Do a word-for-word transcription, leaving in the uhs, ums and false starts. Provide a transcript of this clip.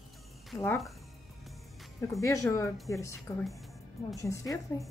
Лак. Такой бежево-персиковый. Очень светлый.